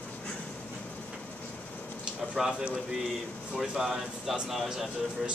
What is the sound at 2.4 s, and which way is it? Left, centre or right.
Speech, centre.